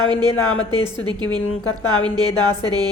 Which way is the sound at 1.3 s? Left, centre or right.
Left.